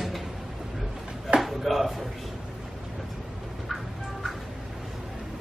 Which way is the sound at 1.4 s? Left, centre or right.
Centre.